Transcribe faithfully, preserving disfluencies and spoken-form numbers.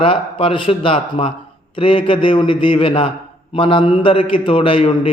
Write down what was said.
పరిశుద్ధాత్మ త్రియేక దేవుని దీవెన మనందరికీ తోడై ఉండి.